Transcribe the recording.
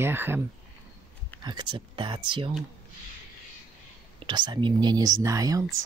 Uśmiechem, akceptacją, czasami mnie nie znając.